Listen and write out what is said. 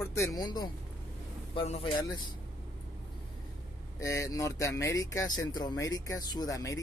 Parte del mundo, para no fallarles. Norteamérica, Centroamérica, Sudamérica.